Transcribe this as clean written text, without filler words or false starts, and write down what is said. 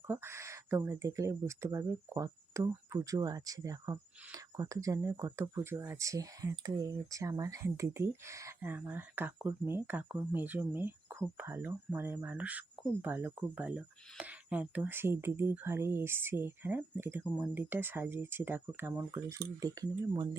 তোমরা দেখলে বুঝতে পারবে কত পুজো আছে। দেখো কত জনের কত পুজো আছে। হ্যাঁ, তো এই হচ্ছে আমার দিদি, আমার কাকুর মেয়ে, কাকুর মেজো মেয়ে, খুব ভালো মনের মানুষ, খুব ভালো, খুব ভালো। হ্যাঁ, তো সেই দিদির ঘরেই এসছি এখানে। এই দেখো মন্দিরটা সাজিয়েছে, দেখো কেমন করে, শুধু দেখে নেবে মন্দির।